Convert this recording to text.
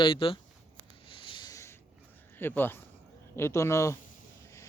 इथं हे पहा, इथून.